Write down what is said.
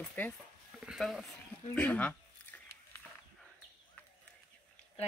Ustedes, todos. Ajá.